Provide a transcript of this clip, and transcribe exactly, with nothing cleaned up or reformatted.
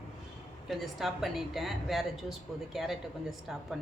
கொஞ்சம் ஸ்டாப் பண்ணிட்டேன். வேறு ஜூஸ் போகுது. கேரட்டை கொஞ்சம் ஸ்டாப் பண்ணி.